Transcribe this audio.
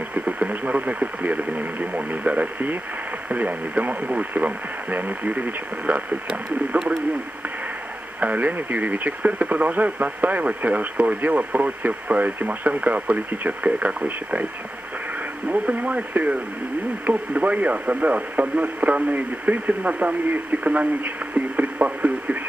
Института международных исследований МГИМО МИДа России Леонидом Гусевым. Леонид Юрьевич, здравствуйте. Добрый день. Леонид Юрьевич, эксперты продолжают настаивать, что дело против Тимошенко политическое. Как вы считаете? Ну, вы понимаете, тут двояко, да. С одной стороны, действительно, там есть экономические предпосылки.